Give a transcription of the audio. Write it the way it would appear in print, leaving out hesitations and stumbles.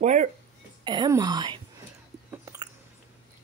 Where am I?